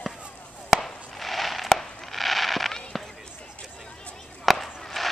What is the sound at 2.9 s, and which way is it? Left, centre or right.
Basketball bounce, centre.